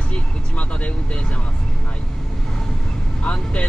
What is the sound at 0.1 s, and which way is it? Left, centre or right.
Speech, left.